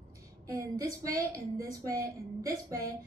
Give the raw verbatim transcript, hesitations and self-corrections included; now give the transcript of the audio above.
And this way, and this way, and this way.